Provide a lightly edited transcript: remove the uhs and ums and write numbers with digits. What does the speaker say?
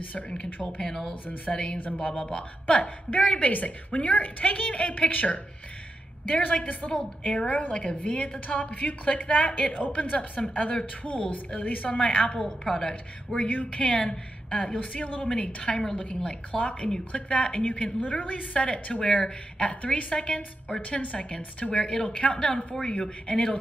Certain control panels and settings and blah, blah, blah. But very basic. When you're taking a picture, there's like this little arrow, like a V at the top. If you click that, it opens up some other tools, at least on my Apple product, where you can, you'll see a little mini timer looking like clock, and you click that and you can literally set it to where at 3 seconds or 10 seconds to where it'll count down for you and it'll